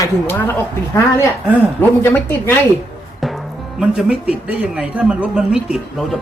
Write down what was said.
ายถึงว่าถ้าออกตี 5เนี่ย เออ รถมันจะไม่ติดไง มันจะไม่ติดได้ยังไง ถ้ามันรถมันไม่ติดเราจะ